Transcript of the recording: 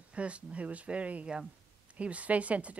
Person who was very, he was very sensitive.